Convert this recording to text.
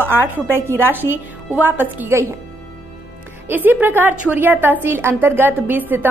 रुपए की राशि वापस की गई है। इसी प्रकार छुरिया तहसील अंतर्गत 20 सितंबर।